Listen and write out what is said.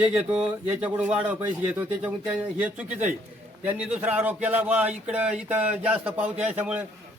हे घेतो, याच्याकडून वाढव पैसे घेतो, त्याच्याकडून हे चुकीचं आहे. त्यांनी दुसरा आरोप केला बा इकडं इथं जास्त पावती असल्यामुळे.